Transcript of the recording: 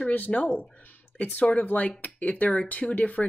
Is no. It's sort of like if there are two different